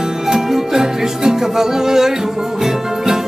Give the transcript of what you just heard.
E o teu triste cavaleiro.